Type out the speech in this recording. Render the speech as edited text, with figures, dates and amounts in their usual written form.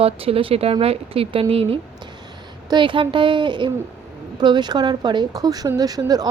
ছিল, সেটা আমরা ক্লিপটা নিইনি। তো এখানটায় প্রবেশ করার পরে খুব সুন্দর সুন্দর।